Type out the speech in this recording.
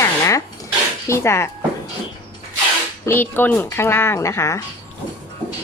นะ พี่จะ รีดก้นข้างล่างนะคะ